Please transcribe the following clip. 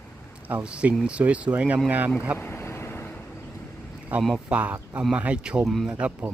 เอาสิ่งสวยๆ งามๆครับ เอามาฝากเอามาให้ชมนะครับผม